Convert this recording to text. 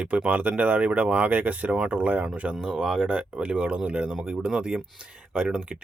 ഇപ്പോൾ ഈ പാലത്തിന്റെ താഴെ ഇവിടെ വാഗയൊക്കെ സ്ഥിരമായിട്ടുള്ളതാണ്. പക്ഷെ അന്ന് വാഗയുടെ വലിയ ബഹളമൊന്നും ഇല്ലായിരുന്നു. നമുക്ക് ഇവിടുന്ന് അധികം കാര്യമൊന്നും കിട്ടി.